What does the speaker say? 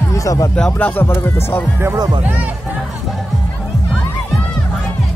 ई सब बढ़तै, अपना सब बढ़बै तऽ सब कैमरो बढ़तै।